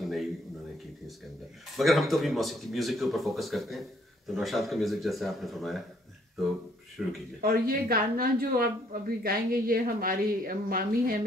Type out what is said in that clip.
नई उन्होंने की थी इसके अंदर। मगर हम तो अभी मौसीकी म्यूज़िक के ऊपर फोकस करते हैं, तो नौशाद का म्यूज़िक जैसे आपने फरमाया, तो शुरू कीजिए। और ये गाना जो आप अभी गाएंगे, ये हमारी मामी है।